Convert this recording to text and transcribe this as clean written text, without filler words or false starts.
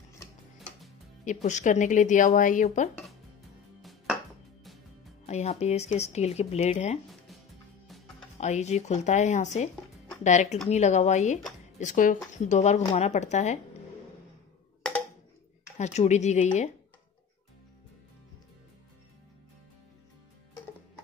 ये पुश करने के लिए दिया हुआ है ये ऊपर, और यहाँ पे इसके स्टील के ब्लेड हैं। और ये जो खुलता है यहाँ से, डायरेक्ट नहीं लगा हुआ ये, इसको दो बार घुमाना पड़ता है। हाँ, चूड़ी दी गई है।